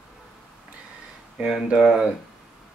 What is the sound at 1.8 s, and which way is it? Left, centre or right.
Speech, centre.